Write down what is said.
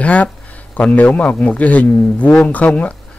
H. Còn nếu mà một cái hình vuông không á.